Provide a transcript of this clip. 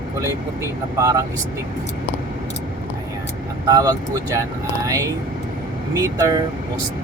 Kulay puti na parang stick. Ayan. Ang tawag po dyan ay meter post.